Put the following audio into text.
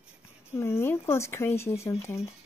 My Mew goes crazy sometimes.